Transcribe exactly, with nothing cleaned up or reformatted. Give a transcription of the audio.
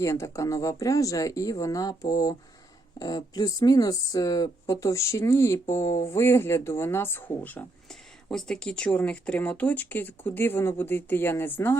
Є така нова пряжа, і вона по плюс-мінус по товщині і по вигляду вона схожа. Ось такі чорних три моточки. Куди воно буде йти, я не знаю.